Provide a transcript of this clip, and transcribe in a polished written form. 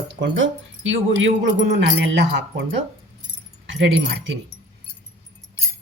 ಹೊತ್ಕೊಂಡು ಇವುಗಳಿಗೂ ನಾನೆಲ್ಲ ಹಾಕ್ಕೊಂಡು ರೆಡಿ ಮಾಡ್ತೀನಿ.